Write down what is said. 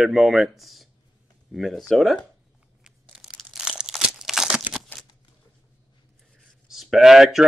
Moments, Minnesota. Spectrum.